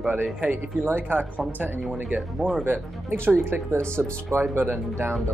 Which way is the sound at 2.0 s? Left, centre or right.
Centre.